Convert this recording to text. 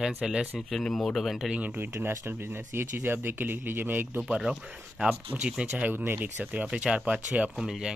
And less expensive mode of entering into international business. ये चीज़ें आप देख के लिख लीजिए, मैं एक दो पढ़ रहा हूँ, आप जितने चाहे उतने लिख सकते हो। यहाँ पे 4, 5, 6 आपको मिल जाएंगे।